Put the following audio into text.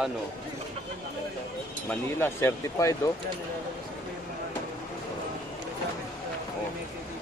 Ano? Manila, certified, oh. Oh.